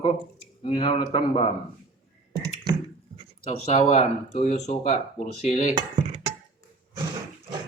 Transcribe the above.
Ko, inihaw na tambam. Sausawan, tuyo suka, puro sili.